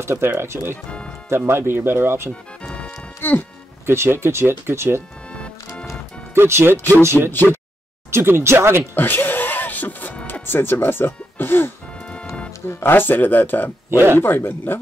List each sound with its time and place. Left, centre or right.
0.0 s speech: right
2.6 s music: centre
3.2 s speech: left
3.8 s speech: right
6.3 s speech: right
8.9 s music: left
10.4 s speech: left
13.8 s speech: right
14.2 s speech: left